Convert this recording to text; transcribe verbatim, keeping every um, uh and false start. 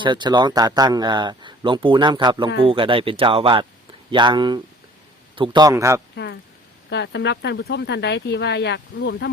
ฉฉลองตาตั้งอ่าหลวงปู่น้ำครับหลวงปู่ก็ได้เป็นเจ้าอาวาสอย่าง ถูกต้องครับ ค่ะ ก็สำหรับท่านผู้ชมท่านใดที่ว่าอยากร่วมทำ